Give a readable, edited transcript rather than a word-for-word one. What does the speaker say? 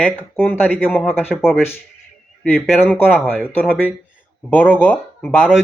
1 কোন তারিখে মহাকাশে প্রেরণ করা হয়? উত্তর হবে বড় গ 12।